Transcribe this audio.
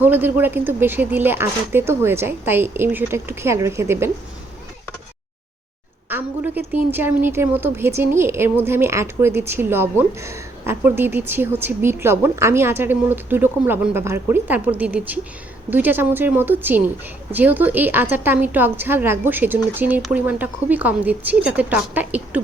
হলুদের গুঁড়া কিন্তু বেশি দিলে আচার তেতো হয়ে যায়, তাই এই বিষয়টা একটু খেয়াল রেখে দেবেন। আমগুলোকে 3-4 মিনিটের মতো ভেজে নিয়ে এর মধ্যে আমি অ্যাড করে দিচ্ছি লবণ। তারপর দিয়ে দিচ্ছি হচ্ছে বিট লবণ। আমি আচারে মূলত দুই রকম লবণ ব্যবহার করি। তারপর দিয়ে দিচ্ছি 2 চা চামচের মতো চিনি। যেহেতু এই আচারটা আমি টক ঝাল রাখবো সেজন্য চিনির পরিমাণটা খুবই কম দিচ্ছি, যাতে টকটা একটু